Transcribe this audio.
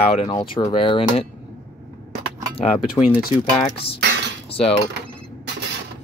An ultra rare in it between the two packs. So.